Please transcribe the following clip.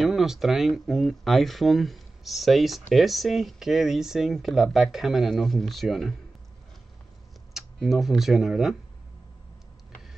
Nos traen un iPhone 6S que dicen que la back camera no funciona. No funciona, ¿verdad?